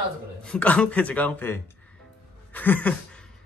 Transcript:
깡패지 깡패.